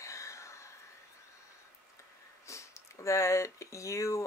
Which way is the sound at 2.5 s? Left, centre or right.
Left.